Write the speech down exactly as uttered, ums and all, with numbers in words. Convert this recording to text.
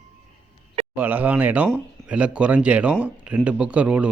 ரொம்ப அழகான இடம், விலை குறைஞ்ச இடம், ரெண்டு பக்கம் ரோடு.